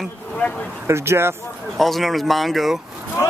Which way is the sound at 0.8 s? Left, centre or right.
Right.